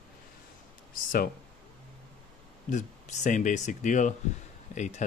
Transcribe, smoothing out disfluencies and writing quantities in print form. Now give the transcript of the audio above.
So the same basic deal, 8